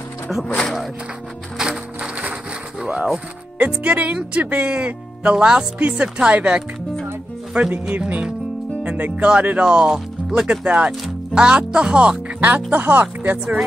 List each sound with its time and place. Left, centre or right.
2.8 s speech: centre
3.5 s speech: right
8.8 s speech: right
9.7 s speech: centre
12.4 s speech: right